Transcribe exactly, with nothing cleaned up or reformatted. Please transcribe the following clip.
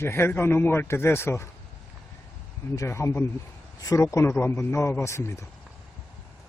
이제 해가 넘어갈 때 돼서 이제 한번 수로권으로 한번 나와봤습니다.